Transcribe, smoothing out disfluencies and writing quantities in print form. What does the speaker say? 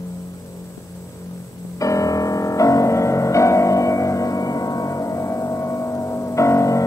(no speech)